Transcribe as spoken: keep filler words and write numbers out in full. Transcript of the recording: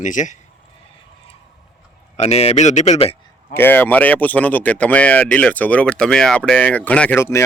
છે. અને બીજું દીપેશભાઈ, કે મારે એ પૂછવાનું હતું કે તમે ડીલર છો, બરોબર? તમે આપણે ઘણા ખેડૂતને.